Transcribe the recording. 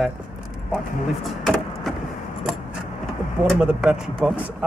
I can lift the bottom of the battery box